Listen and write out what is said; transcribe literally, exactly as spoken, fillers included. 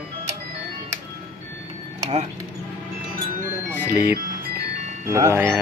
हाँ स्लीप लगाए हैं।